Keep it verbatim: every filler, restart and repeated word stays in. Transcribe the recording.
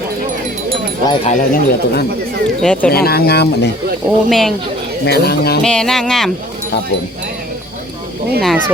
ไล่ขายแล้วยังเหลือตัวนั้น เหลือตัว แม่ นั้น นางงามอันนี้ โอ้แมง แม่นางงาม แม่นางงาม ครับผม โอ้ยน่าส